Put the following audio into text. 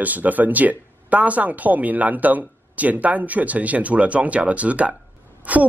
的分界，搭上透明蓝灯，简单却呈现出了装甲的质感。腹。